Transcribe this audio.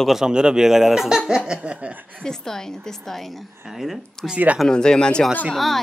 Joker सम्झेर बिहे गरेर। त्यस्तो होइन, त्यस्तो होइन। होइन, खुसी राख्नुहुन्छ यो मान्छे, हँसिलो।